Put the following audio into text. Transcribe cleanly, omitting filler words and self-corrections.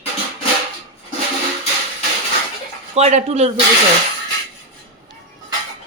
কয়টা টুলের উপরে বসে?